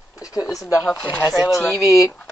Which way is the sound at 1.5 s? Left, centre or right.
Left.